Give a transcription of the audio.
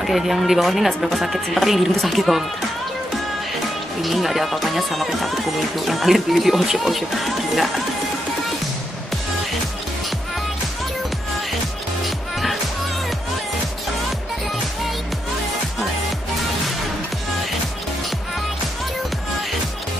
Oke, yang di bawah ini nggak seberapa sakit sih, tapi yang di hidung tuh sakit banget. Ini nggak ada apa-apanya sama pencabut komedo yang kalian beli di olshop. Gila.